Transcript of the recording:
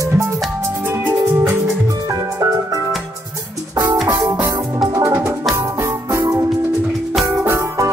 (no speech)